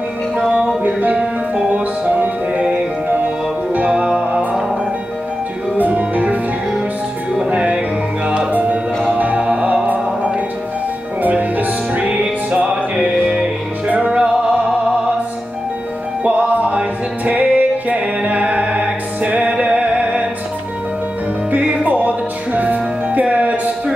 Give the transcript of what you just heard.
We know we're in for some pain, oh, why do we refuse to hang a light when the streets are dangerous? Why does it take an accident before the truth gets through?